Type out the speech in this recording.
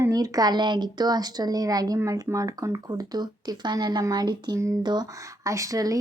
ನೀರು ಖಾಲಿ ಆಗಿತ್ತು. ಅಷ್ಟರಲ್ಲಿ ರಾಗಿ ಮಾಲ್ಟ್ ಮಾಡ್ಕೊಂಡು ಕುಡಿದು, ಟಿಫನ್ ಎಲ್ಲ ಮಾಡಿ ತಿಂದು ಅಷ್ಟರಲ್ಲಿ.